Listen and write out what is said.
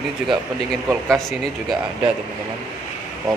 Ini juga pendingin kulkas ini juga ada teman-teman.